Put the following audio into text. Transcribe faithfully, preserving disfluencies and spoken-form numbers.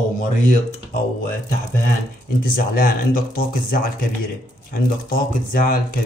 أو مريض أو تعبان، انت زعلان، عندك طاقة زعل كبيرة، عندك طاقة زعل كبيرة.